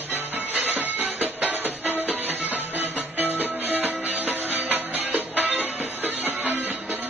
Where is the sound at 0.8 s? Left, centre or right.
Right.